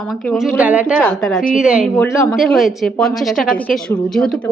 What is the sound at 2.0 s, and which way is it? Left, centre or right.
Speech, centre.